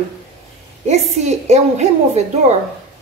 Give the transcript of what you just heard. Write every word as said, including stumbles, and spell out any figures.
Esse é um removedor.